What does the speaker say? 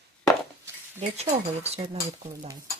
Для чого я все одно відкладаю?